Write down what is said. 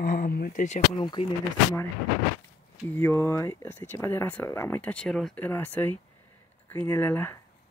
Mamă, uite ce acolo un câine de ăsta mare. Ioi, ăsta e ceva de rasă. Am uitat ce rasă-i câinele ăla.